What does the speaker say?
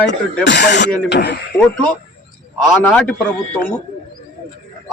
78 కోట్లు ఆనాటి ప్రభుత్వము.